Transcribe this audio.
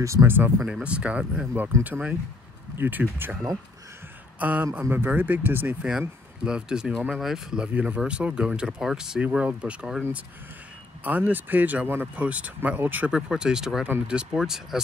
Introduce myself. My name is Scott, and welcome to my YouTube channel. I'm a very big Disney fan. Love Disney all my life. Love Universal, going to the parks, SeaWorld, Busch Gardens. On this page, I want to post my old trip reports I used to write on the Disboards.